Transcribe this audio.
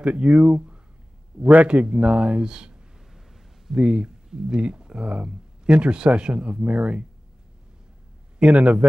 That you recognize the intercession of Mary in an event.